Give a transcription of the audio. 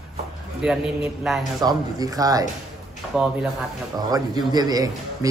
เดือนนิดๆได้ครับ ซ้อมอยู่ที่ค่าย ปอพิรพัฒน์ครับ อ๋ออยู่ที่กรุงเทพนี่เองมี